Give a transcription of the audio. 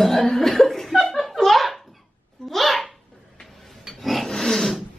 What? What?